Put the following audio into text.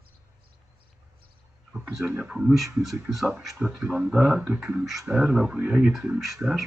Çok güzel yapılmış. 1864 yılında dökülmüşler ve buraya getirilmişler.